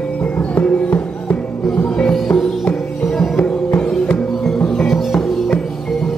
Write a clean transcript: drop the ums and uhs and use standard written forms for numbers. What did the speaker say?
(no speech)